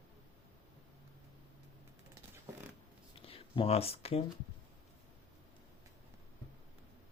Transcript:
Маски.